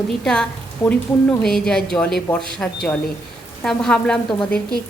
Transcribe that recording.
নদীটা পরিপূর্ণ হয়ে যায় জলে, বর্ষার জলে। তা ভাবলাম তোমাদেরকে।